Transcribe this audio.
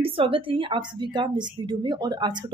स्वागत है आप सभी का इस वीडियो में। और आज का